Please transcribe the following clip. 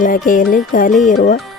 ಇಲಾಖೆಯಲ್ಲಿ ಖಾಲಿ ಇರುವ.